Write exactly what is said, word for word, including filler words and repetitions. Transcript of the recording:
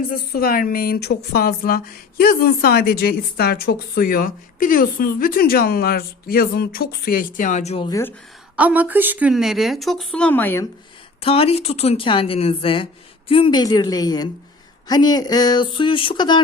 Su vermeyin çok fazla. Yazın sadece ister çok suyu. Biliyorsunuz bütün canlılar yazın çok suya ihtiyacı oluyor. Ama kış günleri çok sulamayın. Tarih tutun kendinize. Gün belirleyin. Hani e, suyu şu kadar